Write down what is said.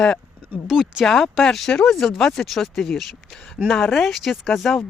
Буття, перший розділ, 26 вірш. Нарешті сказав.